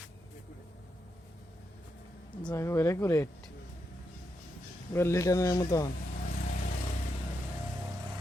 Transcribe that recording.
যাই হোক, একুরেট লিটনের মতন।